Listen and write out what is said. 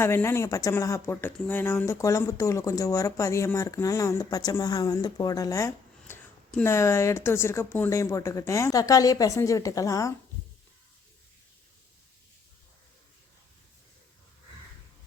வேணால் நீங்கள் பச்சை மிளகா போட்டுக்கோங்க. ஏன்னா வந்து குழம்பு தூள் கொஞ்சம் உரப்பு அதிகமாக இருக்கனால நான் வந்து பச்சை மிளகா வந்து போடலை. இந்த எடுத்து வச்சுருக்க பூண்டையும் போட்டுக்கிட்டேன். தக்காளியை பிசைஞ்சு விட்டுக்கலாம்.